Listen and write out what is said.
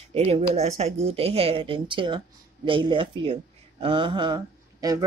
They didn't realize how good they had until they left you. Uh-huh. And